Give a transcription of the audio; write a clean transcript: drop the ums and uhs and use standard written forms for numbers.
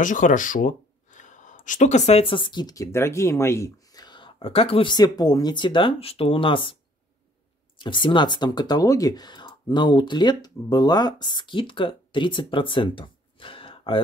Даже хорошо. Что касается скидки, дорогие мои, как вы все помните, да, что у нас в 17-м каталоге на аутлет была скидка 30%.